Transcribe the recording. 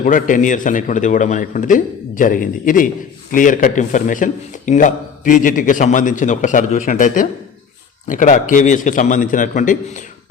కూడా 10 ఇయర్స్ అనేటువంటిది ఇవ్వడం అనేటువంటిది జరిగింది. ఇది clear cut information. ఇంకా పీజీటీకి సంబంధించింది ఒకసారి చూసినట్టయితే ఇక్కడ కేవీఎస్కి సంబంధించినటువంటి